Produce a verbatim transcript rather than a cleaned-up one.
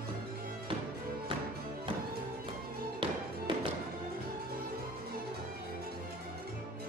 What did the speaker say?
(no speech)